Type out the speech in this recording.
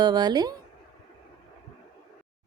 అవ్వాలి.